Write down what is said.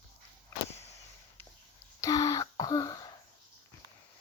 Так.